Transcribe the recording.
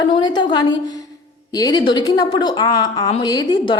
నూనెతో కానీ ఏది దొరికినప్పుడు ఏది.